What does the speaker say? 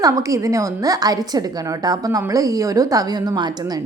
നമുക്ക് ഇതിനെ ഒന്ന് അരിച്ചെടുക്കണം കേട്ടോ. അപ്പം നമ്മൾ ഈ ഒരു തവി ഒന്ന് മാറ്റുന്നുണ്ട്.